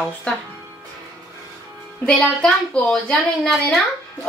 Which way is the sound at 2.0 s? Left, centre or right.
Centre.